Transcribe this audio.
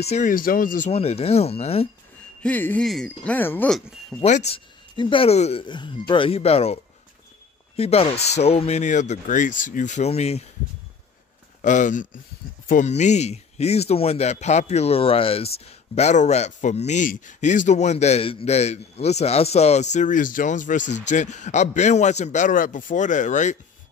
Serius Jones is one of them, man. He, man, look, what? He battled, bro, he battled so many of the greats, you feel me? For me, he's the one that popularized battle rap for me. He's the one that listen, I saw Serius Jones versus Jen. I've been watching battle rap before that, right?